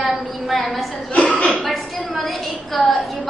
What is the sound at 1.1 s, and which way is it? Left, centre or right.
Speech, left.